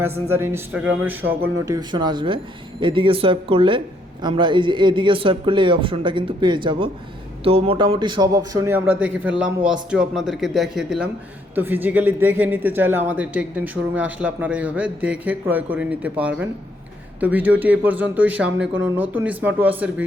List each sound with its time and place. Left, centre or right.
0.0 s a man's voice: centre